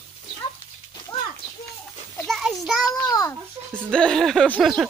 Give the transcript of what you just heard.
Здорово! Здорово.